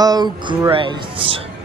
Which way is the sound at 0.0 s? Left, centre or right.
Centre.